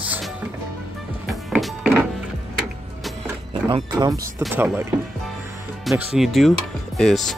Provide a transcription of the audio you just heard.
And on comes the tail light. Next thing you do is